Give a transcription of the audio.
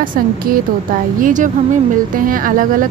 संकेत होता है। ये जब हमें मिलते हैं अलग अलग।